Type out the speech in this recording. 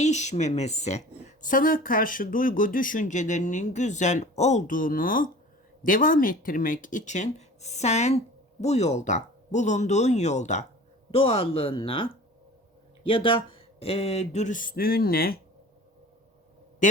Değişmemesi, sana karşı duygu düşüncelerinin güzel olduğunu devam ettirmek için sen bu yolda, bulunduğun yolda doğallığınla ya da dürüstlüğünle.